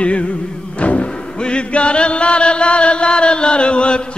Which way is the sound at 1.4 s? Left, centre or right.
Left.